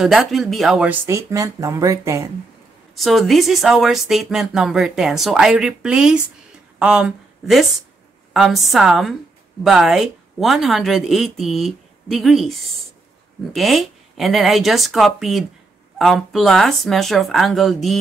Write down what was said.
So that will be our statement number 10. So this is our statement number 10. So I replace this sum by 180 degrees. Okay? And then I just copied plus measure of angle